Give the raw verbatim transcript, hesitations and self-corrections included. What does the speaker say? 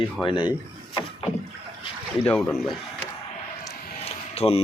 হয় নাই, এটা উঠান ভাই।